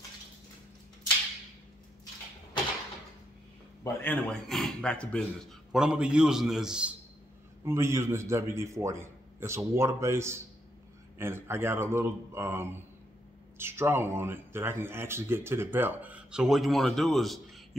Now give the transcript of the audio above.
But anyway, back to business. What I'm gonna be using is, this WD-40. It's a water base, and I got a little straw on it that I can actually get to the belt. So what you wanna do is, you